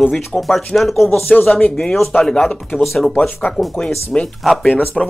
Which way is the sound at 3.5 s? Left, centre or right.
Centre.